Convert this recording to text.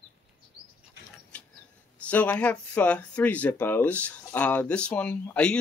So I have three Zippos. This one, I